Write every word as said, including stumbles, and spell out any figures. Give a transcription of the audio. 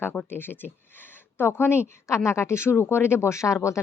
করতে এসেছি। তখনই কান্নাকাটি শুরু করে দে বর্ষা আর বলতে।